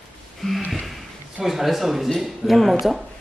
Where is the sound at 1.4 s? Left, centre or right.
Centre.